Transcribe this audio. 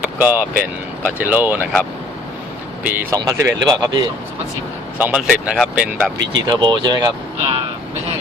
ก็เป็นปาเจโร่นะครับ ปี 2011 หรือเปล่าครับพี่ 2010ครับ 2010 นะครับ เป็นแบบ VG Turbo ใช่ไหมครับ ไม่ใช่